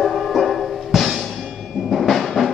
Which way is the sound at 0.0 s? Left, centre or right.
Centre.